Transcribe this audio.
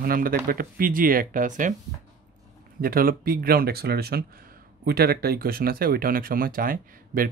এখন আমরা দেখবো একটা পিজিএ একটা আছে, যেটা হলো pick ground acceleration, ওইটার একটা ইকুয়েশন আছে, ওইটা অনেক সময় চায় বের।